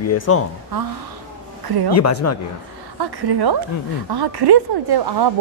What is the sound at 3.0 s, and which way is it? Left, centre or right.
Speech, right.